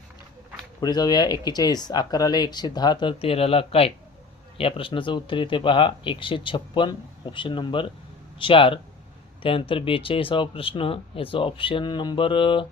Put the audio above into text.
पुढे जाऊया. 41, 11ला 110 तर 13ला काय? या प्रश्नाचं उत्तर इथे पहा 156, ऑप्शन नंबर 4. त्यानंतर 42वा प्रश्न, याचं ऑप्शन नंबर.